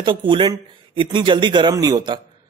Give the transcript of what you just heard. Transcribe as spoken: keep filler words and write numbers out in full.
तो कूलेंट इतनी जल्दी गर्म नहीं होता।